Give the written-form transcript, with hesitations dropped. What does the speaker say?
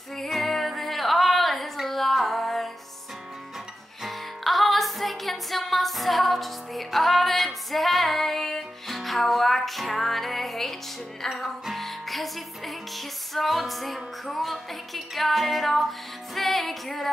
Fear that all is lost. I was thinking to myself just the other day how I kinda hate you now, 'cause you think you're so damn cool, think you got it all figured out.